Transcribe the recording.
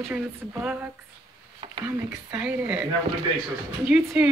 Children's books. I'm excited. You have a good day, sister. You too.